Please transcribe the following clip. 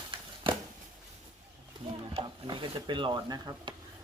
นี่นะครับ อันนี้ก็จะเป็นหลอดนะครับ